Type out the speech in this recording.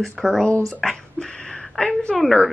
Curls. I'm so nervous.